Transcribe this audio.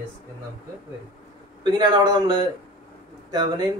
എന്ന് നമുക്ക് വരും. അപ്പൊ ഇങ്ങനെയാണ് അവിടെ നമ്മൾ തെവനിൻ.